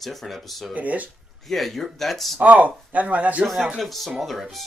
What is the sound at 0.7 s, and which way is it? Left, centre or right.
Speech, right.